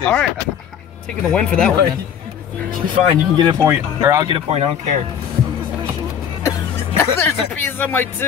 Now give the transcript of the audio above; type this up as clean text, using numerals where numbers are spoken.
All right. Taking the win for that one, then. You're fine. You can get a point, or I'll get a point. I don't care. There's a piece on my tooth.